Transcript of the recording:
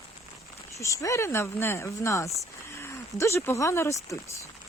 Шушверина в нас дуже погано ростуть.